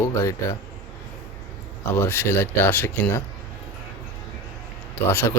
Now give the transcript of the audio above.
গাড়িটা আবার সে লাইটটা আসে কিনা। তো আশা করি।